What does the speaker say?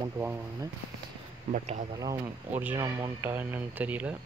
Amount வாங்குவாங்கன்னு. But அதெல்லாம் original அமௌண்ட்டாக என்னென்னு தெரியல.